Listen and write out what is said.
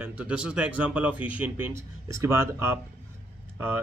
तो this is the example of Asian Paints. इसके बाद आप